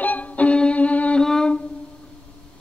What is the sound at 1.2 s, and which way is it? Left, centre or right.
Music, centre.